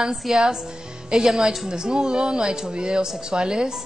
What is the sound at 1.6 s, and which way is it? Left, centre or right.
A woman's voice, centre.